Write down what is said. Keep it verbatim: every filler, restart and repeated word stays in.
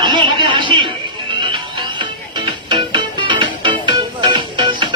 আমার মুখে হাসি।